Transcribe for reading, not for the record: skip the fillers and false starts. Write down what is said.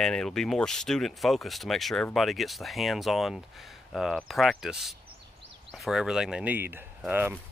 And it'll be more student focused to make sure everybody gets the hands-on practice for everything they need.